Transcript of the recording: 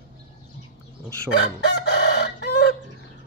Ang Sean.